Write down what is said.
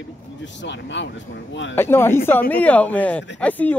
You just sought him out is what it was. No, he sought me out, man. I see you.